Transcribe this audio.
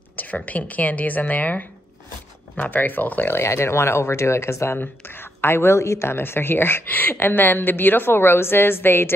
Different pink candies in there. Not very full, clearly. I didn't want to overdo it because then I will eat them if they're here. And then the beautiful roses, they